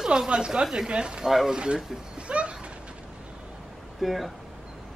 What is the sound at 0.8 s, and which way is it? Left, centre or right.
Speech, right.